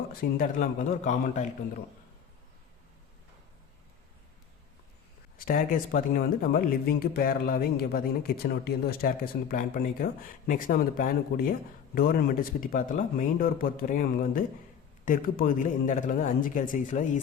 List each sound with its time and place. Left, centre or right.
0.1 s speech: left
5.4 s speech: left